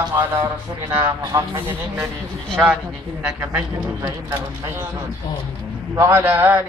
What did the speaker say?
Ala Resulina Muhammedin illezî fî şânihi inneke meyyitun ve innehum meyyitun. Ve ala.